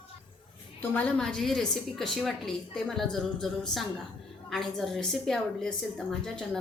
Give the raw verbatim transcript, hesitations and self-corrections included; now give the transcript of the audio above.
तुम्हाला माझी ही रेसिपी कशी वाटली ते मला जरूर जरूर सांगा आणि जर रेसिपी आवडली असेल तर माझ्या चॅनल.